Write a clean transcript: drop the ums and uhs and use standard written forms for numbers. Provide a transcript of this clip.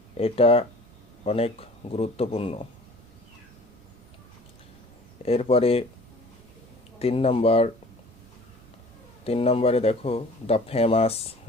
এটা অনেক গুরুত্বপূর্ণ। এরপরে 3 নম্বর, 3 নম্বরে দেখো, the famous.